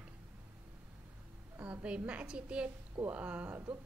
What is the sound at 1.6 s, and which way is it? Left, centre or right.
A woman's voice, right.